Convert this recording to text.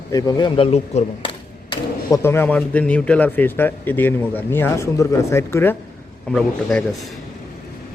এইভাবে আমরা লুপ করব। প্রথমে আমাদের নিউট্রাল আর ফেসটা এদিকে নিব, নিয়ে সুন্দর করে সাইড করে আমরা বোর্ডটা দেখা যাচ্ছে।